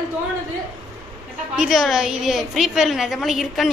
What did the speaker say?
தோணுது. இது ஃப்ரீ ஃபயர்ல நிஜமாலே இருக்கான்னு.